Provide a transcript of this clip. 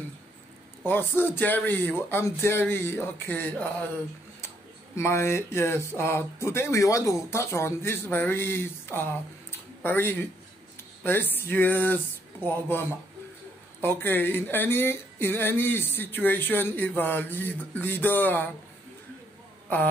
我是 Jerry，I'm Jerry. Okay, yes. Today we want to touch on this very, very, very serious problem. Okay, in any situation, if a leader.